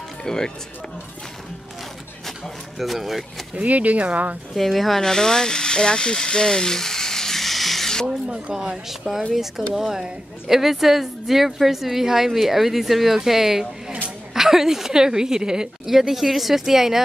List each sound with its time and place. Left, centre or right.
0.2 s speech: centre
2.8 s a woman's voice: centre
3.5 s speech: right
4.6 s a woman's voice: centre
5.0 s speech: centre
8.3 s speech: right
8.6 s a woman's voice: centre
10.5 s a woman's voice: centre